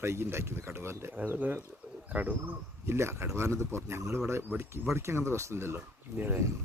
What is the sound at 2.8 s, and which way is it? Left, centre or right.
A man's voice, right.